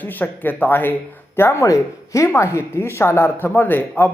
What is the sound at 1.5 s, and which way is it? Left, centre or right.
Speech, left.